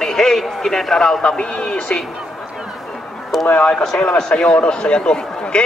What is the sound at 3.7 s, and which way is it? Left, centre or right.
Speech, centre.